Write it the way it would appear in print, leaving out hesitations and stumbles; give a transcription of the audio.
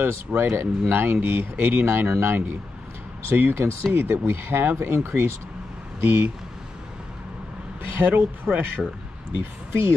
Right at 90, 89 or 90. So you can see that we have increased the pedal pressure, the feel.